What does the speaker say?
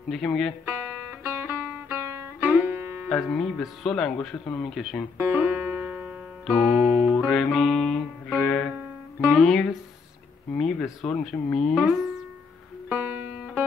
اینجا که می‌گه از می به سل انگشتتون رو می‌کشین، دو ره می ره می، می به سل می‌شه میس.